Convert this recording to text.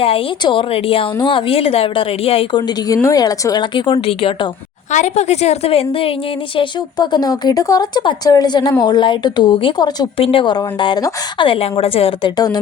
ആയി ചോറ് റെഡിയാവുന്നു. അവിയൽ ഇതാ ഇവിടെ റെഡി ആയിക്കൊണ്ടിരിക്കുന്നു. ഇളക്കിക്കൊണ്ടിരിക്കും കേട്ടോ. അരപ്പൊക്കെ ചേർത്ത് വെന്ത് കഴിഞ്ഞതിന് ശേഷം ഉപ്പൊക്കെ നോക്കിയിട്ട് കുറച്ച് പച്ച വെളിച്ചെണ്ണ മുകളിലായിട്ട് തൂകി കുറച്ച് ഉപ്പിന്റെ കുറവുണ്ടായിരുന്നു, അതെല്ലാം കൂടെ ചേർത്തിട്ട് ഒന്ന്.